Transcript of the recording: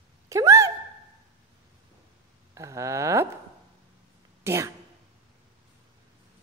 Come on. Up. Down.